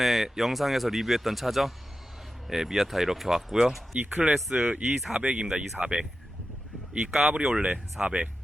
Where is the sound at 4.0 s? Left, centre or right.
Right.